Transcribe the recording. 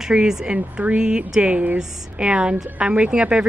Countries in 3 days, and I'm waking up every